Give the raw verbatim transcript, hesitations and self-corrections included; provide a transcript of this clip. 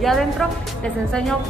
Ya adentro les enseño.